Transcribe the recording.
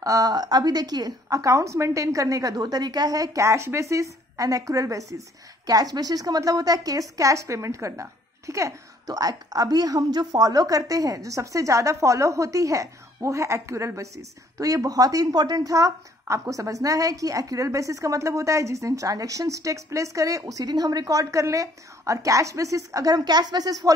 अभी देखिए, accounts maintain करने का दो तरीका है, cash basis and accrual basis. Cash basis का मतलब होता है कैश पेमेंट करना, ठीक है। तो अभी हम जो फॉलो करते हैं, जो सबसे ज़्यादा फॉलो होती है वो है एक्यूरल बेसिस। तो ये बहुत ही इंपॉर्टेंट था, आपको समझना है कि एक्यूरल बेसिस का मतलब होता है जिस दिन transaction takes place करे उसी दिन हम रिकॉर्ड कर लें, और कैश बेसिस, अगर हम cash basis follow